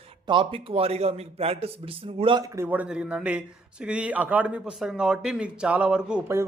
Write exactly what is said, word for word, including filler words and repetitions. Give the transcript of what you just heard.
Topic వారీగా మీకు practice బిట్స్ని కూడా ఇక్కడ ఇవ్వడం జరిగిందండి. సో ఇది అకాడమీ పుస్తకం కాబట్టి మీకు చాలా వరకు ఉపయోగ.